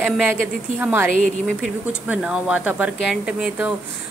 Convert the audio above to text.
मैं कहती थी हमारे एरिया में फिर भी कुछ बना हुआ था, पर कैंट में तो।